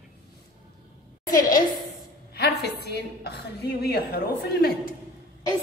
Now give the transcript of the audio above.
ال S حرف السين اخليه ويا حروف المد.